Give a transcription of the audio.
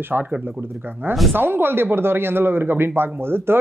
ஷார்ட்கட்ல கொடுத்துருக்காங்க. அந்த சவுண்ட் குவாலிட்டியை பொறுத்த வரைக்கும் எந்த அளவுக்கு இருக்கு அப்படின்னு பார்க்கும்போது.